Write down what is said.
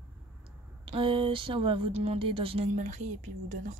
Sinon, on va vous demander dans une animalerie et puis ils vous donneront.